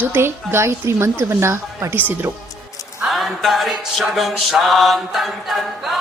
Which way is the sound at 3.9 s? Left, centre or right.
Centre.